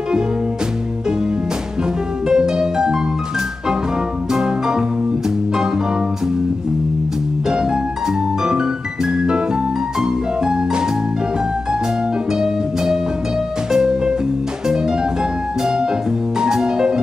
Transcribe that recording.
(no speech)